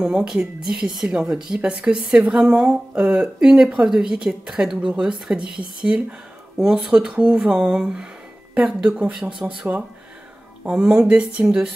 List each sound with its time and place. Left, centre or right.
0.0 s speech: centre
1.3 s speech: centre
9.0 s speech: right